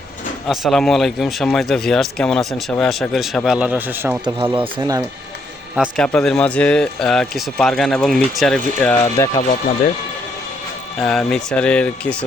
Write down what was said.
আসসালামু আলাইকুম সম্মানিত ভিউয়ার্স, কেমন আছেন সবাই? আশা করি সবাই আল্লাহর রসের রহমতে ভালো আছেন। আমি আজকে আপনাদের মাঝে কিছু পারগান এবং মিক্সচারে দেখাবো আপনাদের। মিক্সচারের কিছু।